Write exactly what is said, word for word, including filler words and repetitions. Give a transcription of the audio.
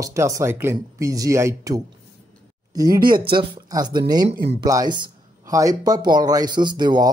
Prostacyclin P G I two. E D H F, as the name implies, hyperpolarizes the